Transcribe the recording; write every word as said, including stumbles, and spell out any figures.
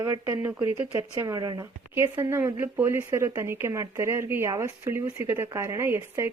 ಎಡವಟ್ಟನ್ನು ಕುರಿತು ಚರ್ಚೆ ಮಾಡೋಣ. ಕೇಸನ್ನ ಮೊದಲು ಪೊಲೀಸರು ತನಿಖೆ ಮಾಡ್ತಾರೆ. ಅವ್ರಿಗೆ ಯಾವ ಸುಳಿವು ಸಿಗದ ಕಾರಣ ಎಸ್ I.